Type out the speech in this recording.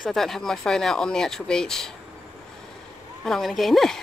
I don't have my phone out on the actual beach. And I'm going to get in there.